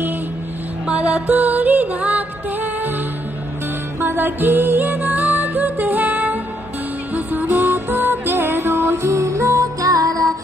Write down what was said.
まだ足りなくて、まだ消えなくて、重ねた手のひらから。